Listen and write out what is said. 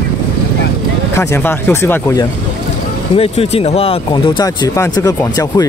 看前方又是外国人，因为最近的话，广州在举办这个广交会。